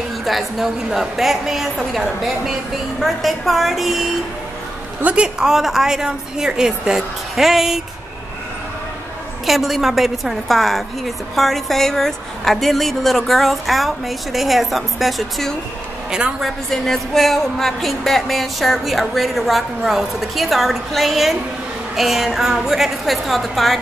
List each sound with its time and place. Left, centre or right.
0.2 s speech: centre
5.1 s a woman's voice: centre
9.5 s speech: centre
16.1 s a woman's voice: centre
16.7 s speech: centre